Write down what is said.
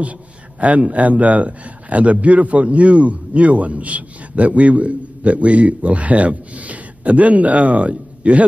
And the beautiful new ones that we will have. And then you have.